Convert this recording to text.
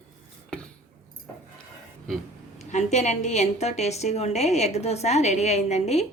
అంతేనండి, ఎంతో టేస్టీగా ఉండే ఎగ్ దోశ రెడీ అయిందండి.